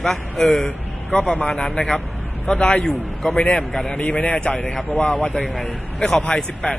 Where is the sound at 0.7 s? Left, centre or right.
Left.